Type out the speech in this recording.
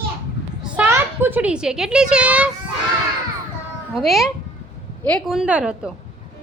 સાત પૂંછડી છે. કેટલી છે? હવે એક ઉંદર હતો.